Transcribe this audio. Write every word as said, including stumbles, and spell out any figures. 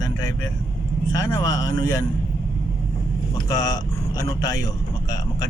Ng driver. Sana maano yan, maka ano tayo, maka maka.